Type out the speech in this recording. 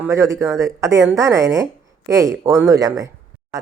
അമ്മ ചോദിക്കുന്നത്, അത് എന്താ നയനെ? ഏയ് ഒന്നുമില്ല അമ്മേ.